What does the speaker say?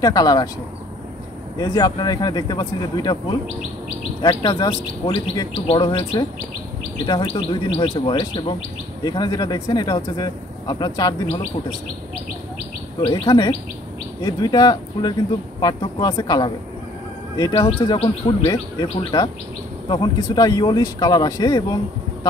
Colour আসে। এই যে আপনারা এখানে দেখতে পাচ্ছেন যে দুইটা ফুল, একটা জাস্ট কলি থেকে একটু বড় হয়েছে, এটা হয়তো 2 দিন হয়েছে বয়স, এবং এখানে যেটা দেখছেন এটা হচ্ছে যে আপনার 4 দিন হলো ফুটেছে। তো এখানে এই দুইটা ফুলের কিন্তু পার্থক্য আছে কালারে। এটা হচ্ছে যখন ফুটবে এই ফুলটা তখন কিছুটা ইয়েলোইশ কালার আসে এবং